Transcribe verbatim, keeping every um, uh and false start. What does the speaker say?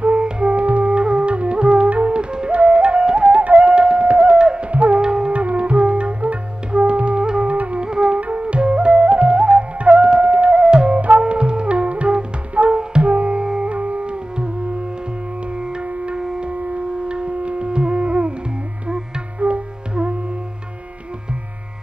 (no speech)